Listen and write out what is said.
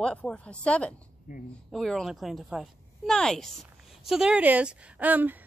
What, 4, 5, 7? Mm-hmm. And we were only playing to 5. Nice. So there it is.